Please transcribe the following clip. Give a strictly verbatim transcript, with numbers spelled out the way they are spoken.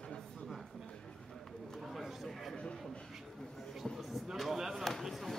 Das nächste Level.